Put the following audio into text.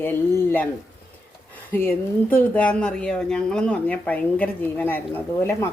എല്ലാം എന്ത് ഇതാണെന്നറിയോ, ഞങ്ങളെന്ന് പറഞ്ഞാൽ ഭയങ്കര ജീവനായിരുന്നു. അതുപോലെ.